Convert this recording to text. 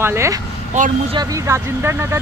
वाले हैं। और मुझे अभी राजेंद्र नगर।